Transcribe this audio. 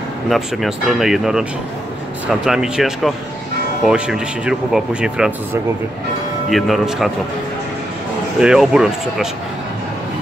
Na przemian stronę jednorącz z hantlami ciężko, po 8-10 ruchów, a później Francuz za głowy jednorącz hantlą. Oburącz, przepraszam.